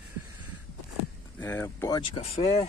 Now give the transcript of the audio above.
Pó de café.